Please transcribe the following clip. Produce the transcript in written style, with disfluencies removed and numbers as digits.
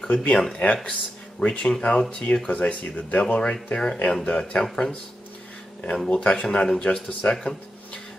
Could be an ex reaching out to you, because I see the Devil right there and Temperance. And we'll touch on that in just a second.